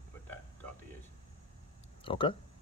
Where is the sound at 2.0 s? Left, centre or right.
Centre.